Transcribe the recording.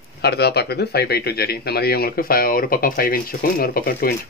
அடுத்ததாக பார்க்குறது 5x2 ஜரி. இந்த மாதிரி உங்களுக்கு ஒரு பக்கம் 5 இன்ச்சுக்கும் இன்னொரு பக்கம் 2 இன்ச்சுக்கும்.